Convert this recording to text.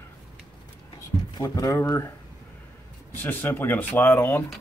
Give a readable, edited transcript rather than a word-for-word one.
So flip it over. It's just simply going to slide on.